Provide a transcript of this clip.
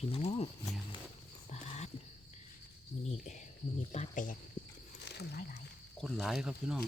พี่น้อง แม่น ปาด มื้อนี้ป่าแตก คนหลายหลาย คนหลายครับพี่น้อง